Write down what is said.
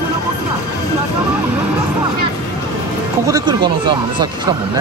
ここで来る可能性あるもんね。さっき来たもんね。